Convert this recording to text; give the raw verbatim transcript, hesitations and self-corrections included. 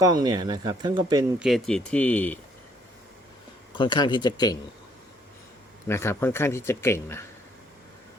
ก้องเนี่ยนะครับท่านก็เป็นเกจิที่ ค่อนข้างที่จะเก่ง นะครับ ค่อนข้างที่จะเก่งนะ